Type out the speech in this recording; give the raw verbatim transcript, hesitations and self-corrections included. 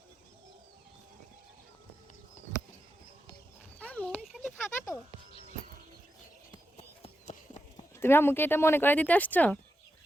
আম্মু, এখানে ফাঁকা তো। তুমি আম্মুকে এটা মনে করে দিতে আসছো?